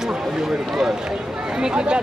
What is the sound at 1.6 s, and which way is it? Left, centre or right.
Speech, right.